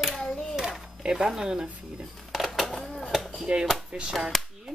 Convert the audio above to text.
É banana, filha. E aí eu vou fechar aqui.